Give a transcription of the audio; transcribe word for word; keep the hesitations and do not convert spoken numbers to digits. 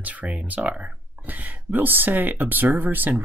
Frames are. We'll say observers in